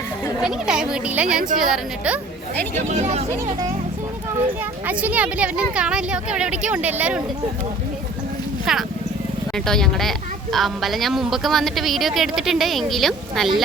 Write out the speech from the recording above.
എനിക്ക് ടൈം കിട്ടിയില്ല, ഞാൻ ചുരിദാറിനിട്ട്. അശ്വിനി, അബലി അവരെ കാണാനില്ല. ഒക്കെ എവിടെ എവിടേക്കോ ഉണ്ട്, എല്ലാവരും ഉണ്ട്, കാണാം കേട്ടോ. ഞങ്ങളുടെ അമ്പലം ഞാൻ മുമ്പൊക്കെ വന്നിട്ട് വീഡിയോ ഒക്കെ എടുത്തിട്ടുണ്ട്, എങ്കിലും നല്ല.